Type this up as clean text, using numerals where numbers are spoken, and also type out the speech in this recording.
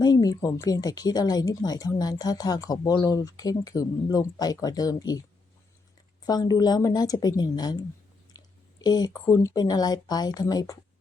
ไม่มีผมเพียงแต่คิดอะไรนิดหน่อยเท่านั้น ท่าทางของโบโลเคร่งขรึมลงไปกว่าเดิมอีก ฟังดูแล้วมันน่าจะเป็นอย่างนั้น เอ คุณเป็นอะไรไป ทำไม